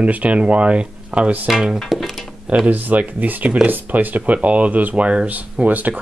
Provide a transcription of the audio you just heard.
Understand why I was saying that is like the stupidest place to put all of those wires was to